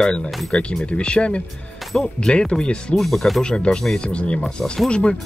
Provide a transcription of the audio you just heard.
И какими-то вещами. Ну, для этого есть службы, которые должны этим заниматься. А службы